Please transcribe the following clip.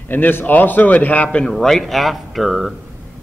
And this also had happened right after.